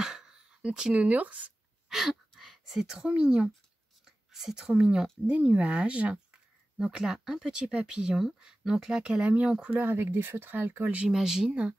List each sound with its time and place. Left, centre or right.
0.0 s a sound: centre
1.0 s speech: right
1.9 s a sound: centre
3.0 s speech: right
4.0 s whispering: centre
4.6 s speech: right
6.8 s speech: centre
9.2 s speech: right
9.7 s speech: right
11.1 s speech: centre